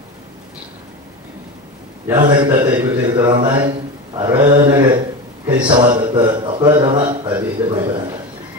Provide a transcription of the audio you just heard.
Yang kita ikuti keterangan lain, ada kerisauan apa drama tadi itu banyak.